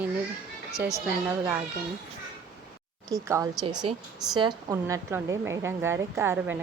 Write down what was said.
చేస్తున్న రాగిణికి కాల్ చేసి, సార్ ఉన్నట్లుండి మేడంగారి కారు వెనక.